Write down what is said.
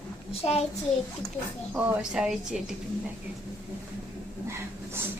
शाळेची टिफिन. हो, शाळेची आहे टिफिन बॅग.